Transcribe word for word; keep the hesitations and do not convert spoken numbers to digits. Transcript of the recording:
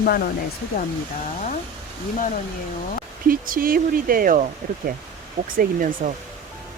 이만 원에 소개합니다. 이만 원이에요. 빛이 후리대요. 이렇게 옥색이면서.